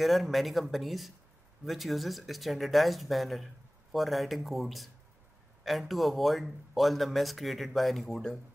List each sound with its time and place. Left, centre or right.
0.0 s speech: centre